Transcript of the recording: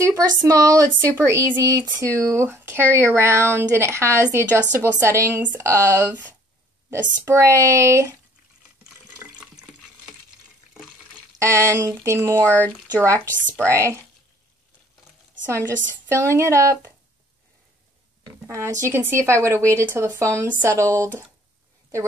Super small, it's super easy to carry around, and it has the adjustable settings of the spray and the more direct spray. So I'm just filling it up. As you can see, if I would have waited till the foam settled, there